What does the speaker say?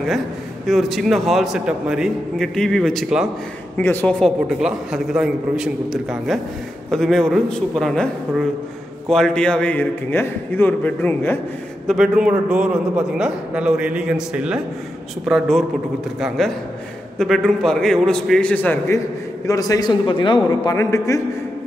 இது ஒரு சின்ன ஹால் செட்டப் மாதிரி. இங்கே டிவி வச்சுக்கலாம், இங்கே சோஃபா போட்டுக்கலாம். அதுக்கு தான் இங்கே ப்ரொவிஷன் கொடுத்துருக்காங்க. அதுவுமே ஒரு சூப்பரான ஒரு குவாலிட்டியாகவே இருக்குங்க. இது ஒரு பெட்ரூம்ங்க. இந்த பெட்ரூமோட டோர் வந்து பார்த்திங்கன்னா நல்ல ஒரு எலிகன்ட் ஸ்டைலில் சூப்பராக டோர் போட்டு கொடுத்துருக்காங்க. இந்த பெட்ரூம் பாருங்கள் எவ்வளோ ஸ்பேஷியஸாக இருக்குது. இதோட சைஸ் வந்து பார்த்திங்கன்னா ஒரு 12க்கு